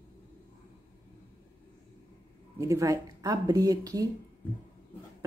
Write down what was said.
Ele vai abrir aqui.